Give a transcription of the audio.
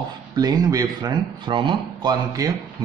Of plane wavefront from a concave.